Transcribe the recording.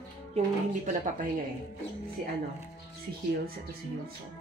Yung hindi pa napapahinga eh. Si ano, si Heels. Ito si Heels. Oh.